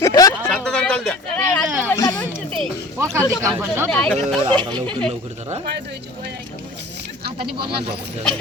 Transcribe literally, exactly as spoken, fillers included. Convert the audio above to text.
शांत चाल द्या. आवरा लवकर लवकर जरा. आता नाही बोलणार.